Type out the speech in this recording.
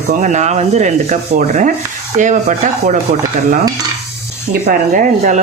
நான் வந்து 2 கப் போடுறேன். தேவைப்பட்டால் கூட போட்டுக்கலாம். இங்கே பாருங்கள், இந்த அளவு.